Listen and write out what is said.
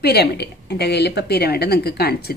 പിരമിഡിന്. എന്റെ കയ്യിൽ ഇപ്പോൾ പിരമിഡ് നിങ്ങൾക്ക് കാണിച്ചു.